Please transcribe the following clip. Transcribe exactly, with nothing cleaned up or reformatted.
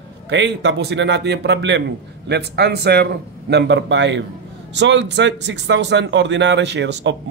Okay, tapusin na natin yung problem. Let's answer number five. Sold six thousand ordinary shares of